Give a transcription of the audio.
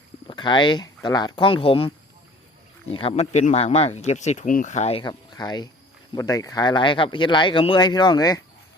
ขายตลาดคลองถม นี่ครับ มันเป็นหมากมากเก็บใส่ถุงขายครับ ขายบ่ได้ขายหลายครับเฮ็ดหลายก็เมื่อยพี่น้องเอ้ย